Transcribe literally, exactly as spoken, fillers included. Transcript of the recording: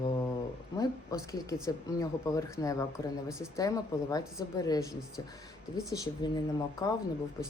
Ми, оскільки це у нього поверхнева коренева система, поливайте з обережністю. Дивіться, щоб він не намокав, не був постійно.